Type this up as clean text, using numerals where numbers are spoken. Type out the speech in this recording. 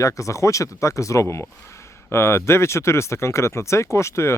Як захочете, так і зробимо. 9400 конкретно цей коштує.